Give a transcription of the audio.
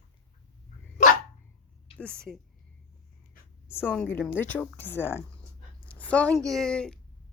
Lucy. Songül'üm de çok güzel. Songül.